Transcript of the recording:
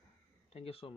Thank you so much.